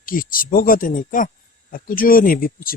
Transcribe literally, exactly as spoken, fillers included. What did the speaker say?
집어가 되니까 꾸준히.